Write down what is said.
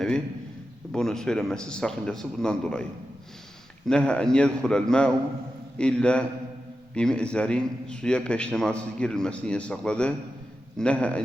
Nevi bunu söylemesi sakıncası bundan dolayı. Neha en yedhulel ma'u illa bimi'zerin, suya peştemalsiz girilmesini yasakladı. Neha en